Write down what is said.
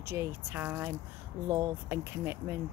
Time, love and commitment.